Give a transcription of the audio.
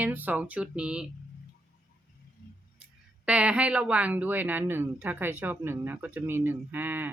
น้นสองชุดนี้ แต่ให้ระวังด้วยนะหนึ่งถ้าใครชอบหนึ่งนะ ก็จะมี15